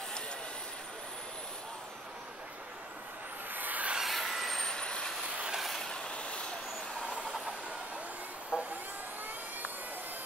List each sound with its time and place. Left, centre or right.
3.5 s a sound: right
4.0 s vehicle: centre
4.6 s vehicle: centre
5.7 s vehicle: centre
6.0 s vehicle: left
7.2 s vehicle: centre
8.5 s vehicle: right